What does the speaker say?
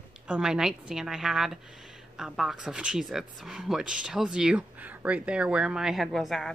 On my nightstand, I had a box of Cheez-Its, which tells you right there where my head was at.